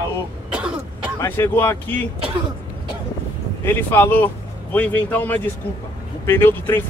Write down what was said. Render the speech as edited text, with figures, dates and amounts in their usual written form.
Mas chegou aqui, ele falou, vou inventar uma desculpa. O pneu do trem.